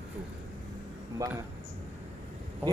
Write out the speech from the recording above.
Tuh, kembangnya.